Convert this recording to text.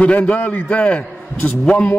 Could end early there. Just one more.